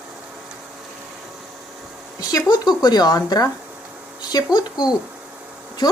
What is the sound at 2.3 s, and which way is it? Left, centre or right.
Speech, left.